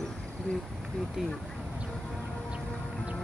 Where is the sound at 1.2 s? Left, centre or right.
Centre.